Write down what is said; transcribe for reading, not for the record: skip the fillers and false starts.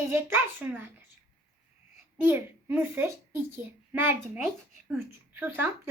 Yiyecekler şunlardır. 1. Mısır, 2. Mercimek, 3. Susam.